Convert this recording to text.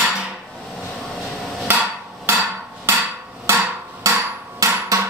(no speech)